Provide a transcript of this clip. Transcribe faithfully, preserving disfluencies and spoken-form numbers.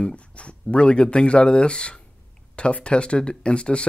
Really good things out of this. Tough tested, Insta.